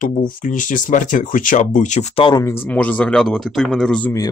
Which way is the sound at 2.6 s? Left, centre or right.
Left.